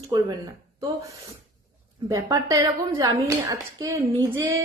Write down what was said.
করবেন না। তো ব্যাপারটা এরকম যে আমি আজকে নিজে